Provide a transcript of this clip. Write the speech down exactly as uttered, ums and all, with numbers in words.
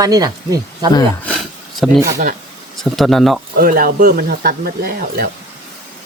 อันนี้น่ะนี่ซ้ำนี่แหละ สำนี้ ซ้ำนั่นน่ะ สำต้นนั้นเนาะ เออแล้วเบอร์มันเขาตัดหมดแล้วแล้ว